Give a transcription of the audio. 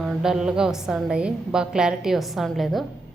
డల్గా వస్తుండాయి, బాగా క్లారిటీ వస్తుండలేదు.